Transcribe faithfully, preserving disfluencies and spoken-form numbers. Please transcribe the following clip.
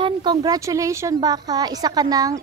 Congratulations, Baka. Isa ka ng